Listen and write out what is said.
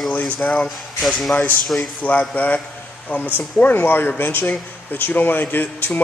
He lays down, has a nice straight flat back. It's important while you're benching that you don't want to get too much.